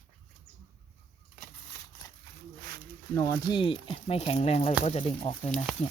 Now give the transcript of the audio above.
หน่อที่ไม่แข็งแรงเราก็จะดึงออกเลยนะเนี่ย